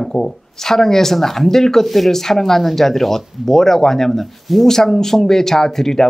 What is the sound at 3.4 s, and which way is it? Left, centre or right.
Speech, centre.